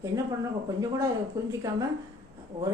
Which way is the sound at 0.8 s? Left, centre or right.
Centre.